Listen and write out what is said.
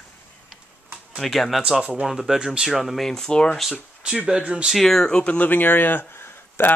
And again, that's off of one of the bedrooms here on the main floor. So two bedrooms here, open living area,